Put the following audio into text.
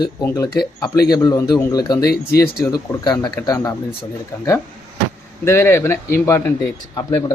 உங்களுக்கு அப்ளிகபிள் வந்து உங்களுக்கு வந்து ஜிஎஸ்டி வந்து கொடுக்காண்டா கட்டாண்டா அப்படின்னு சொல்லியிருக்காங்க. இந்த வேலை எப்படின்னா important date apply பண்ணுற.